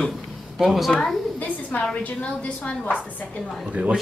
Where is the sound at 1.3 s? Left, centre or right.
Left.